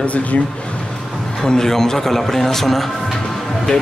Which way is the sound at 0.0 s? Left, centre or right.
Left.